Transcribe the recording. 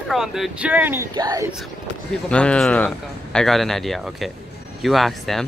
We're on the journey, guys. People come to Sri Lanka. No. I got an idea. Okay. You ask them.